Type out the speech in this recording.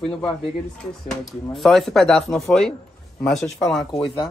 Fui no barbeiro e ele esqueceu aqui, mas... Só esse pedaço, não foi? Mas deixa eu te falar uma coisa.